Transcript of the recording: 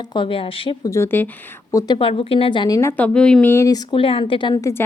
কবে আসে, পুজোতে পরতে পারবো কি না জানি না, তবে ওই মেয়ের স্কুলে আনতে টানতে।